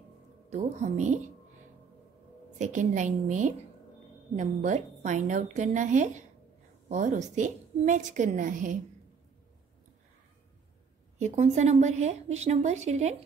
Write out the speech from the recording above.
तो हमें second line में number find out करना है और उसे मैच करना है। ये कौन सा नंबर है? Which number children?